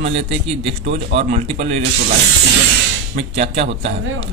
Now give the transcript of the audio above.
समझ लेते हैं कि डेक्सट्रोज और मल्टीपल इलेक्ट्रोलाइट मतलब में क्या क्या होता है।